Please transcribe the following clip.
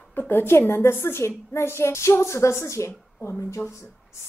不得见人的事情，那些羞耻的事情，我们就是。